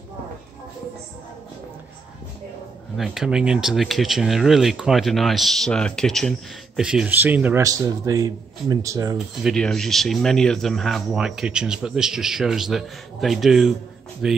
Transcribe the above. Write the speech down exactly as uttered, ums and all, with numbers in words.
And then coming into the kitchen, they're really quite a nice uh, kitchen. If you've seen the rest of the Minto videos, you see many of them have white kitchens, but this just shows that they do the